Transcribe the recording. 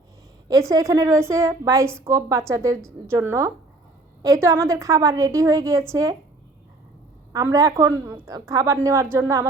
এছাড়া এখানে রয়েছে বাইস্কোপ বাচ্চাদের জন্য। এই তো আমাদের খাবার রেডি হয়ে গিয়েছে। আমরা এখন খাবার নেওয়ার জন্য।